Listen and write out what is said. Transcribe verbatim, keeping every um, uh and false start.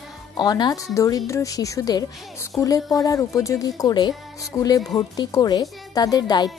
অনাথ দরিদ্র শিশুদের স্কুলে পড়ার উপযোগী করে স্কুলে ভর্তি করে তাদের দায়িত্ব।